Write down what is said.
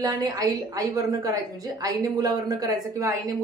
मुलाने आईवरनं करायचं, म्हणजे आईने मुलावरनं करायचं किंवा आईने.